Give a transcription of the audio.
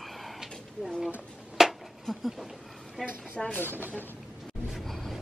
Yeah, well. Here, sandals.